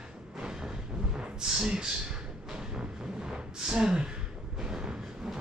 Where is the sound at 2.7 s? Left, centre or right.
Centre.